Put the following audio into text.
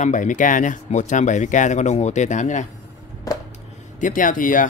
170k nhá, 170k cho con đồng hồ T8 như này. Tiếp theo thì.